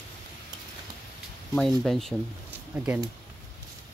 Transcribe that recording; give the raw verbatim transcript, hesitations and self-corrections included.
My invention again.